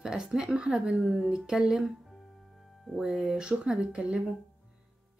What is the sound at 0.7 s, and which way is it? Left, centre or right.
Speech, centre.